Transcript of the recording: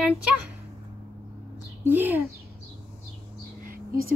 Aren't ya? Yeah. You're so